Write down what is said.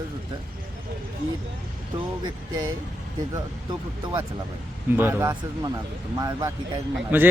होतं की तो व्यक्ती आहे त्याचा तो फक्त वाचला पाहिजे. माझं असंच मनात होतं, माझं बाकी काहीच मनात. म्हणजे.